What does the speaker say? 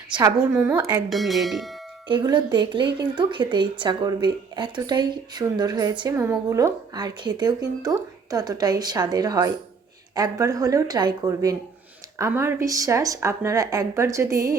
সাবুর মোমো একদমই রেডি। এগুলো দেখলেই কিন্তু খেতে ইচ্ছা করবে, এতটাই সুন্দর হয়েছে মোমোগুলো, আর খেতেও কিন্তু ততটাই স্বাদের হয়। একবার হলেও ট্রাই করবেন। আমার বিশ্বাস আপনারা একবার যদি